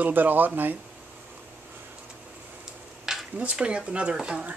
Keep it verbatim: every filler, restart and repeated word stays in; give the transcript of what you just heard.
Little bit of autunite. And let's bring up another counter.